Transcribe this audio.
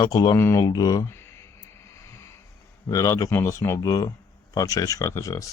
Kullanılan olduğu ve radyo kumandasının olduğu parçayı çıkartacağız.